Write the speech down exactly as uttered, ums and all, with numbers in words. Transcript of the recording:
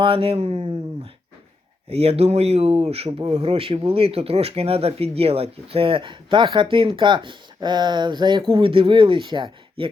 Я думаю, щоб гроші були, то трошки треба підділати. Це та хатинка, е, за яку ви дивилися.